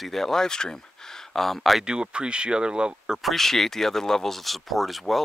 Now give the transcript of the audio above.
See that live stream. I do appreciate the other levels of support as well.